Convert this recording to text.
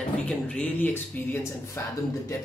And we can really experience and fathom the depth.